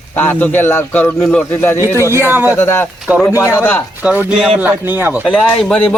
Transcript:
આ તો કે લાખ કરોડની લોટરી લાગી. એ તો ઈ આવે. કરોડની આવે, કરોડની આવે, લાખની આવે. એટલે આ ઈમાં.